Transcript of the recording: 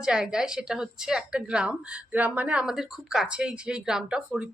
জায়গায়, সেটা হচ্ছে একটা গ্রাম। গ্রাম মানে আমাদের খুব কাছেই সেই গ্রামটা।